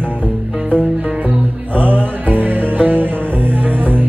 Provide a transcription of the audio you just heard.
Again.